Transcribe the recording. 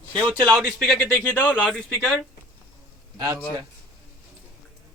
সে হচ্ছে লাউড স্পিকারকে দেখিয়ে দাও, লাউড স্পিকার। আচ্ছা।